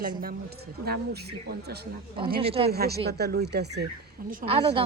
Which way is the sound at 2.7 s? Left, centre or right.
Right.